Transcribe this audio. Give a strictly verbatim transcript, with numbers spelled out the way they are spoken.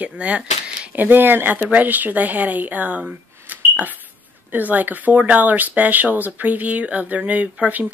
Getting that. And then at the register they had a, um, a it was like a four dollar special. It was a preview of their new perfume.